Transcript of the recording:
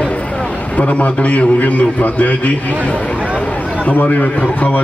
परम आदरणीय योगेंद्र उपाध्याय जी, हमारे फर्रुखाबाद।